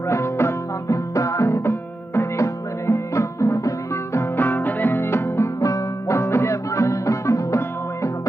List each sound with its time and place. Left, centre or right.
0.1 s music: left
4.4 s music: left